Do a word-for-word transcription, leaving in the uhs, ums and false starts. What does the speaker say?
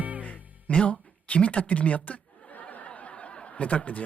Ne o? Kimin taklidini yaptı? Ne taklidi ya?